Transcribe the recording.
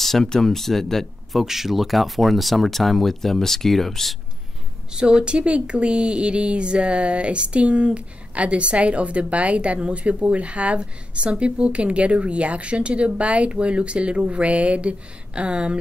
Symptoms that folks should look out for in the summertime with mosquitoes? So typically it is a sting at the site of the bite that most people will have. Some people can get a reaction to the bite where it looks a little red.